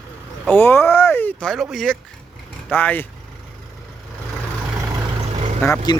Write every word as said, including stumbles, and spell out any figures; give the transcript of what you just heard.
โอ้ย ถอยลงไปอีก ตาย นะครับกิน